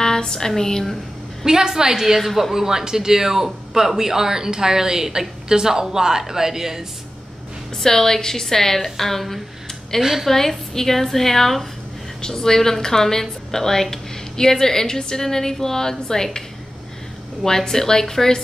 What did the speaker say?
I mean, we have some ideas of what we want to do, but we aren't entirely, like, there's not a lot of ideas. So like she said, any advice you guys have, just leave it in the comments. But like, if you guys are interested in any vlogs, like, what's it like for a